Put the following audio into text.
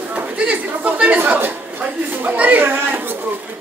Денис, повтори сразу. Повтори.